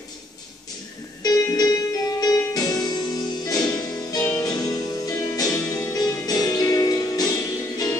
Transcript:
(no speech)